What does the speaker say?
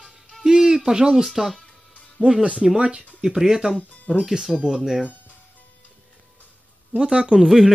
И, пожалуйста, можно снимать, и при этом руки свободные. Вот так он выглядит.